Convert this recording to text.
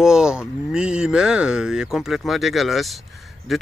Mi-humain est complètement dégueulasse.